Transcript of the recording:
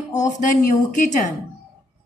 Of the new kitten.